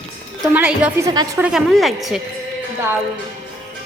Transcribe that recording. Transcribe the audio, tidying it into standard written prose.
তোমার এই অফিসে কাজ করে কেমন লাগছে? দারুণ।